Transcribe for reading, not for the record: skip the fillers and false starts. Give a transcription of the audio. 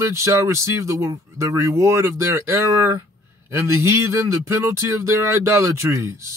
Shall receive the reward of their error, and the heathen the penalty of their idolatries.